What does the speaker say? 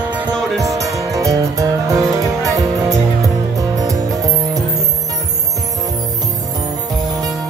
You know this song.